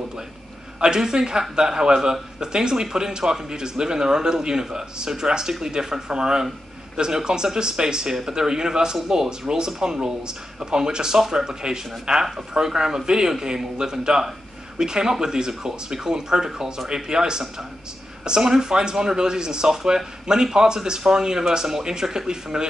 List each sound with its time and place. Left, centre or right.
0.7 s speech: right